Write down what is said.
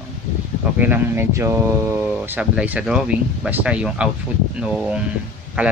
Okay lang medyo sablay sa drawing, basta yung output nung